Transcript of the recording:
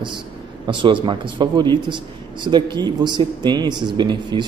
As suas marcas favoritas. Isso daqui você tem esses benefícios.